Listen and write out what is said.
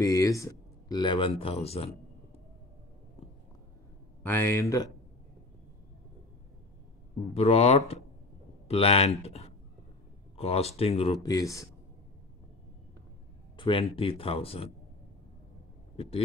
Rupees 11,000 and brought plant costing rupees 20,000. It